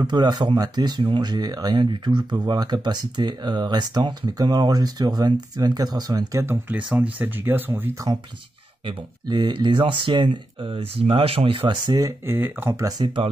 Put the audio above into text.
Je peux la formater, sinon j'ai rien du tout. Je peux voir la capacité restante, mais comme elle enregistre 24 h sur 24, donc les 117 Go sont vite remplis. Et bon, les anciennes images sont effacées et remplacées par